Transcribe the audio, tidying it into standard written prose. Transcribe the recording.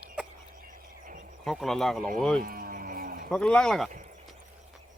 खोकला लागला होय, खोकला लागला का?